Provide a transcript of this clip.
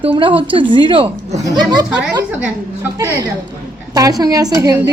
তোমরা হচ্ছে জিরো। তার সঙ্গে আছে হেলদি।